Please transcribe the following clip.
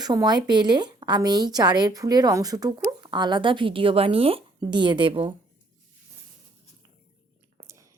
সময় পেলে আমি এই চারের ফুলের অংশটুকু আলাদা ভিডিও বানিয়ে দিয়ে দেব।